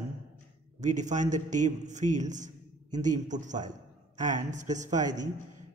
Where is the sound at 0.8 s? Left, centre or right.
Right.